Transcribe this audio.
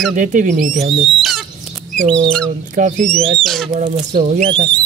देते भी नहीं थे हमें। तो काफ़ी जो है तो बड़ा मसला हो गया था।